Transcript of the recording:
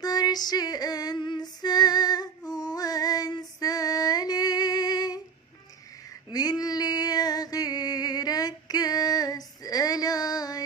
مقدرش انسى وانسى ليه، مين ليا غيرك اسأل.